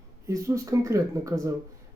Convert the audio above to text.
Ісус конкретно казав.